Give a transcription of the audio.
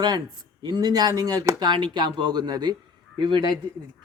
Friends, ഇന്ന് ഞാൻ നിങ്ങൾക്ക് കാണിക്കാൻ പോകുന്നത് ഇവിടെ.